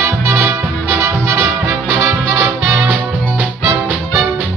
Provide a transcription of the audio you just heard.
(no speech)